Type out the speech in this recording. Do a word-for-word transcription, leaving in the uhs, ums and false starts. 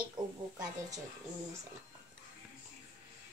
Avocado shake. Imno sa nako.